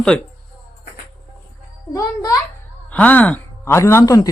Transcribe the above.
आणतोय. दोन दोन. हा, अजून आणतो ना.